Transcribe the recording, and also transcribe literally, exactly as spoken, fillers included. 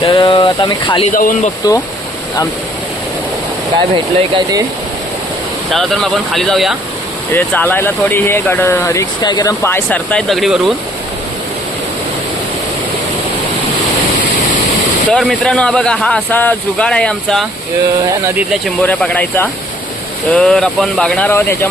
तर आता मी खाली जाऊन बघतो आम काय भेटलंय काय ते. चला तर मग आपण खाली जाऊया. हे चालायला थोडी हे गड रिक्स काय, कारण पाय सरतायत दगडीवरून. तर मित्रांनो, हा बघा, हा असा जुगाड आहे आमचा अं, ह्या नदीतल्या चिंबोऱ्या पकडायचा. तर आपण बघणार आहोत ह्याच्या.